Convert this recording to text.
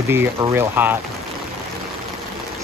Be real hot.